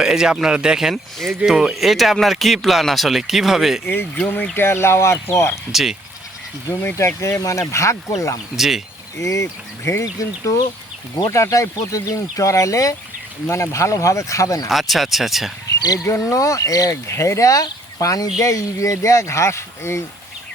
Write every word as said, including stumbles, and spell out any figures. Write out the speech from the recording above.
এই যে আপনারা দেখেন, এই যে- তো এটা আপনার কি প্ল্যান আসলে, কিভাবে? এই জমিটা লাওয়ার পর জি জমিটাকে মানে ভাগ করলাম। জি। এই ভেড়ি কিন্তু গোটাটাই প্রতিদিন চড়াইলে মানে ভালোভাবে খাবে না। আচ্ছা আচ্ছা আচ্ছা। এই জন্য এ ঘেরা পানি দেয়, ইউরিয়া দেয়, ঘাস এই।